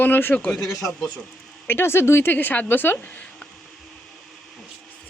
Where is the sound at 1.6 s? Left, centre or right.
Left.